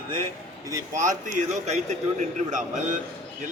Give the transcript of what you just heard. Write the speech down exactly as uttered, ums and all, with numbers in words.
இதை பார்த்து ஏதோ கைத்தட்டி நின்று விடாமல்.